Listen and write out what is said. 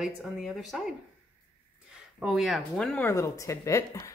Lights on the other side. Oh yeah, one more little tidbit.